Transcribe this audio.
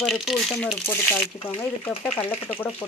பருப்பு உளுத்தம் பருப்பு போட்டு தாளிச்சிக்கோங்க. இதுக்கு தேவைப்பட்டால் கடலக்கொட்டை கூட போட்டு.